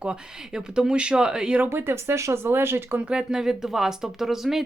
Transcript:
Тому що і робити все, що залежить конкретно від вас. Тобто, розумієте,